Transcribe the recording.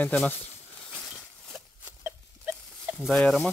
Înaintea noastră. Da, i-a rămas.